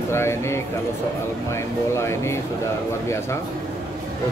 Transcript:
Ini kalau soal main bola ini sudah luar biasa.